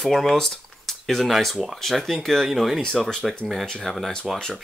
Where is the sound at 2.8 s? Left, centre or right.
Centre.